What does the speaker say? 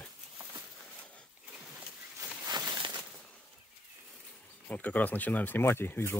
Вот как раз начинаем снимать и вижу.